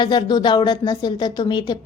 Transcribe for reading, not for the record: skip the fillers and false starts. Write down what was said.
जर दूध आवडत नसेल तर तुम्ही इथे